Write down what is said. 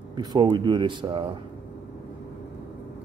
Before we do this.